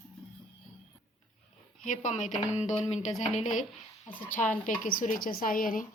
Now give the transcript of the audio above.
हे पहा मैत्रिणी, 2 मिनटं झालेले आहे. असं छानपैकी सुरीच्या साहाय्याने.